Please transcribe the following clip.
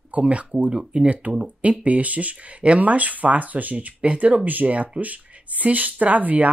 Com Mercúrio e Netuno em Peixes, é mais fácil a gente perder objetos, se extraviar.